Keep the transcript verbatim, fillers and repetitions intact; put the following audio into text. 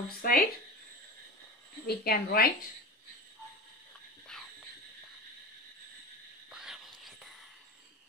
Outside we can write.